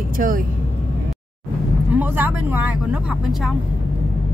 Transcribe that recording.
Chơi. Mẫu giáo bên ngoài, còn lớp học bên trong.